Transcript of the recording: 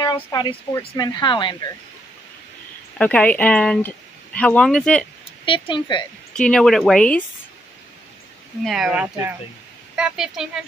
Scotty Sportsman Highlander. Okay, and how long is it? 15 foot. Do you know what it weighs? No, I don't. About 1,500.